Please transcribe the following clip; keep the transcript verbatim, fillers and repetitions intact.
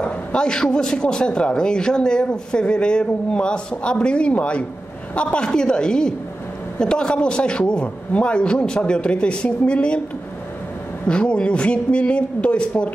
As chuvas se concentraram em janeiro, fevereiro, março, abril e maio. A partir daí, então acabou-se a chuva. Maio, junho só deu trinta e cinco milímetros, julho vinte milímetros, dois ponto